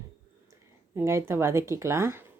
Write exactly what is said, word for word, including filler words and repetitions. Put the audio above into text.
வெங்காயத்தை வதக்கிக்கலாம்.